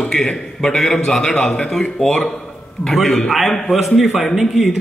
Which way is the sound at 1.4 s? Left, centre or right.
Left.